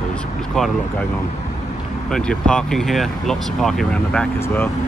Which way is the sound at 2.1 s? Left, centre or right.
Centre.